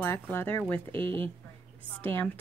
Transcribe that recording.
Black leather with a stamped